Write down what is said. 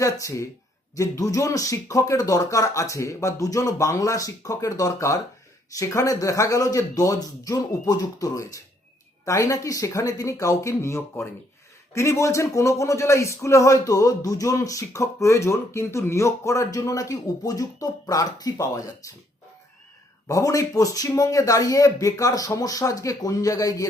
যাচ্ছে যে দুজন শিক্ষকের দরকার আছে বা দুজন বাংলা শিক্ষকের দরকার, সেখানে দেখা গেল যে 10 জন উপযুক্ত রয়েছে, তাই নাকি সেখানে তিনি কাউকে নিয়োগ করেনি। তিনি বলছেন কোনো কোনো জেলায় স্কুলে হয়তো দুজন শিক্ষক প্রয়োজন, কিন্তু নিয়োগ করার জন্য নাকি উপযুক্ত প্রার্থী পাওয়া যাচ্ছে না। ভাবুন, এই পশ্চিমবঙ্গে দাঁড়িয়ে বেকার সমস্যা আজকে কোন জায়গায় গিয়ে।